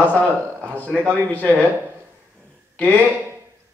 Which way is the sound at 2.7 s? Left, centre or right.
Centre.